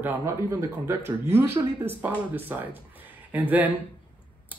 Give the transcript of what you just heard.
Down, not even the conductor. Usually the spalla decides. And then